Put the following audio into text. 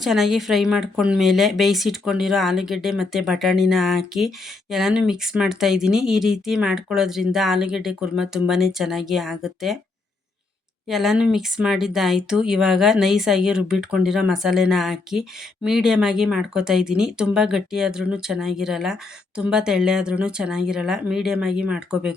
ಚೆನ್ನಾಗಿ ಫ್ರೈ ಮಾಡ್ಕೊಂಡ್ಮೇಲೆ ಬೇಯಿಸಿಟ್ಕೊಂಡಿರೋ ಆಲೂಗೆಡ್ಡೆ ಮತ್ತು ಬಟಾಣಿನ ಹಾಕಿ ಎಲ್ಲನೂ ಮಿಕ್ಸ್ ಮಾಡ್ತಾಯಿದ್ದೀನಿ. ಈ ರೀತಿ ಮಾಡ್ಕೊಳ್ಳೋದ್ರಿಂದ ಆಲೂಗೆಡ್ಡೆ ಕುರ್ಮ ತುಂಬಾ ಚೆನ್ನಾಗಿ ಆಗುತ್ತೆ. ಎಲ್ಲನೂ ಮಿಕ್ಸ್ ಮಾಡಿದ್ದಾಯಿತು. ಇವಾಗ ನೈಸಾಗಿ ರುಬ್ಬಿಟ್ಕೊಂಡಿರೋ ಮಸಾಲೆನ ಹಾಕಿ ಮೀಡಿಯಮಾಗಿ ಮಾಡ್ಕೋತಾ ಇದ್ದೀನಿ. ತುಂಬ ಗಟ್ಟಿಯಾದ್ರೂ ಚೆನ್ನಾಗಿರಲ್ಲ, ತುಂಬ ತೆಳ್ಳೆ ಆದ್ರೂ ಚೆನ್ನಾಗಿರಲ್ಲ, ಮೀಡಿಯಮಾಗಿ ಮಾಡ್ಕೋಬೇಕು.